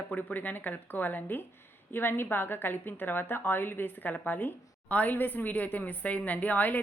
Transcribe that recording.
పొడి పొడిగానే కలుపుకోవాలండి. ఇవన్నీ బాగా కలిపిన తర్వాత ఆయిల్ వేసి కలపాలి. ఆయిల్ వేసిన వీడియో అయితే మిస్ అయిందండి. ఆయిల్.